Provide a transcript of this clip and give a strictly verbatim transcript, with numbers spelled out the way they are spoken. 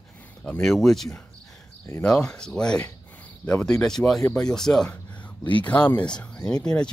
I'm here with you. You know? So, hey, never think that you out here by yourself. Leave comments. Anything that you